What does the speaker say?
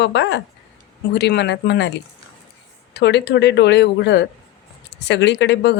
बाबा, भुरी मनात म्हणाली. थोडे थोडे डोळे उघडत सगळीकडे बघत.